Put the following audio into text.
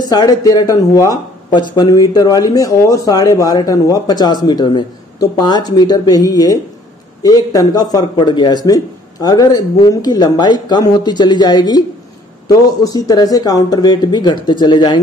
13.5 ton हुआ 55 metre वाली में और 12.5 टन हुआ 50 मीटर में। तो 5 मीटर पे ही ये 1 टन का फर्क पड़ गया इसमें। अगर बूम की लंबाई कम होती चली जाएगी तो उसी तरह से काउंटर वेट भी घटते चले जाएंगे।